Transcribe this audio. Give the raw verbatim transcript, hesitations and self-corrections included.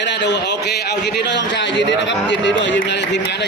น่าดูโอเคเอายินดีด้วยน้องชายยินดีนะครับยินดีด้วยทีมงานทีมงาน.